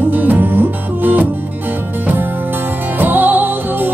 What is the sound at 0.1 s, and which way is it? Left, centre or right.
Music, right.